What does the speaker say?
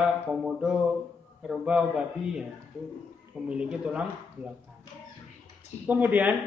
komodo, kerbau, babi ya, itu memiliki tulang belakang. Kemudian